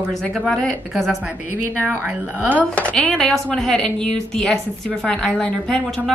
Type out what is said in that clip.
Overzig about it because that's my baby now. I love. And I also went ahead and used the Essence Superfine Eyeliner Pen, which I'm not